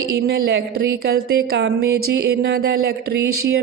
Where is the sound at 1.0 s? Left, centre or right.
Right.